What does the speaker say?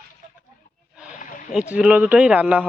এই চুলো দুটোই রান্না।